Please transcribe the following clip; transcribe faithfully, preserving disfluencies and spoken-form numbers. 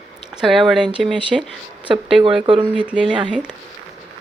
सगळ्या वड्यांचे मी असे चपटे गोळे करून घेतलेले आहेत.